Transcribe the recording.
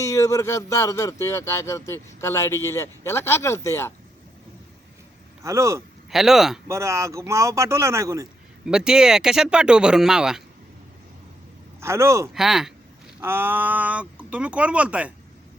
येळभर का दार धरतोय का काय करतोय का लाईट गेल्या, याला काय कळतंय या? हॅलो. हॅलो. बरं, मावा पाठवला नाही कोणी? मग ते कशात पाठवू भरून मावा? हॅलो. हां. तुम्ही कोण बोलताय?